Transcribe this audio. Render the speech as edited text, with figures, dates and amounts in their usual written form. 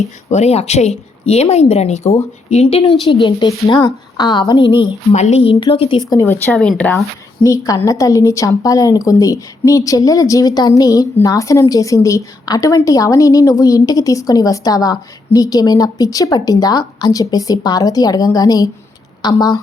ఒరే అక్షయ్, ఏమైందిరా నీకు? ఇంటి నుంచి గెంటేసిన ఆ అవనిని మళ్ళీ ఇంట్లోకి తీసుకుని వచ్చావేంట్రా? నీ కన్న తల్లిని చంపాలనుకుంది, నీ చెల్లెల జీవితాన్ని నాశనం చేసింది. అటువంటి అవనిని నువ్వు ఇంటికి తీసుకుని వస్తావా? నీకేమైనా పిచ్చి పట్టిందా అని చెప్పేసి పార్వతి అడగంగానే, అమ్మా.